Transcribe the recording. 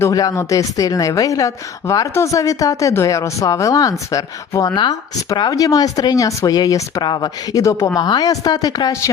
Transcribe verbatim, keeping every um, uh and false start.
Доглянутий стильний вигляд, варто завітати до Ярослави Ланцфер. Вона справді майстриня своєї справи і допомагає стати кращим.